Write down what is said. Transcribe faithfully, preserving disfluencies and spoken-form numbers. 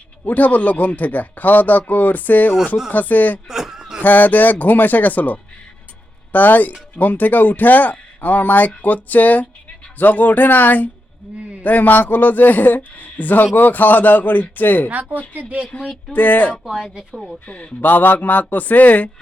উঠে বললো ঘুম থেকে, খাওয়া দাওয়া করছে, ওষুধ খাচ্ছে, খাওয়া দেয়া ঘুম এসে গেছিলো। তাই ঘুম থেকে উঠে আমার মাইক করছে জগ ওঠে নাই, তাই মা করলো যে জগ খাওয়া দাওয়া করিচ্ছে। না করছে দেখমু একটু, তে- তাও কয় যে শো শো। বাবাক মা কছে।